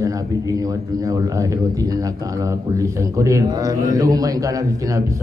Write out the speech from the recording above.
Fid dini wad dunya wal akhirati innaka ala kulli syai'in qadir. Allahumma in kana rizqina.